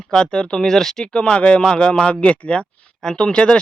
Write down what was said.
का तर तुम्ही जर स्टिक महाग घेतल्या आणि तुमच्या जर.